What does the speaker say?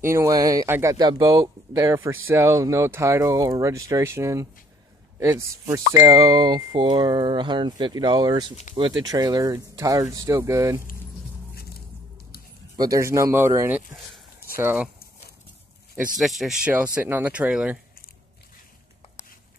Anyway, I got that boat there for sale, no title or registration. It's for sale for $150 with the trailer. Tires still good, but there's no motor in it, so it's just a shell sitting on the trailer.